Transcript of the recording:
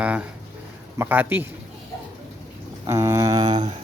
Makati.